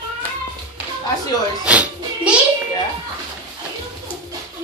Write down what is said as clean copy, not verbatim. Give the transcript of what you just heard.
That's yours. Me? Yeah.